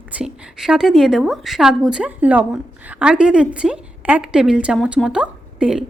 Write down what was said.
সাথে দিয়ে দেবো স্বাদ বুঝে লবণ, আর দিয়ে দিচ্ছি 1 টেবিল চামচ মতো তেল।